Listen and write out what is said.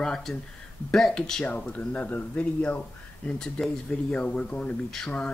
Brockton, back at y'all with another video. And in today's video, we're going to be trying